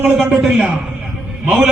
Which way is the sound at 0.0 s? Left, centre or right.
Right.